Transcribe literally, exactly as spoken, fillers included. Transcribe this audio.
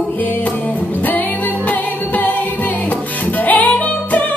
Yeah, baby, baby, baby, there ain't no